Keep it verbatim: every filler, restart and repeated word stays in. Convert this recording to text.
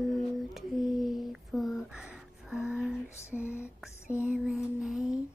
Two, three, four, five, six, seven, eight.